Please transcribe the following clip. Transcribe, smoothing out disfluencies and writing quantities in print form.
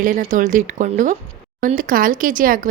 ಬೇಳೆನ ತೊಳೆದಿಟ್ಕೊಂಡು ಒಂದು 1/4 kg ಆಗುವ.